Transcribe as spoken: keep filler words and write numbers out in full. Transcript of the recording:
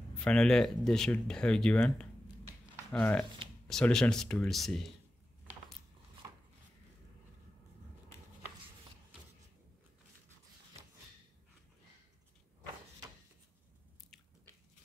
Finally, they should have given uh, solutions to we'll see.